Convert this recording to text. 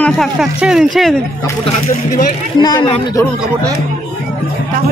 থাক থাক, ছেড়ে দিন, ছেড়ে দিন। কাপড়টা হাতে দিদি ভাই। না না, আপনি ধরুন কাপড়টা।